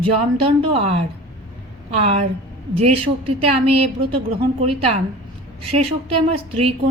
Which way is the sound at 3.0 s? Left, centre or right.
Right.